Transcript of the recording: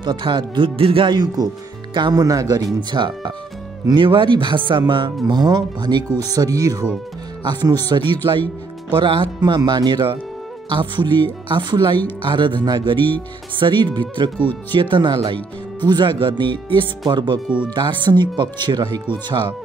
तथा दीर्घायुको कामना गरिन्छ। नेवारी भाषामा म्ह भनेको शरीर हो। आफ्नो शरीरलाई परआत्मा मानेर आफूले आफूलाई आराधना गरी शरीरभित्रको चेतनालाई पूजा गर्ने यस पर्वको दार्शनिक पक्ष रहेको छ।